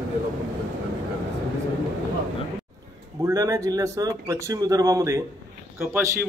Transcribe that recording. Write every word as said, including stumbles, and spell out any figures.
याला पण पंचनामे करण्यासाठी सांगितलं. बुलढाणा जिल्ह्यासह पश्चिम विदर्भामध्ये कपाशी.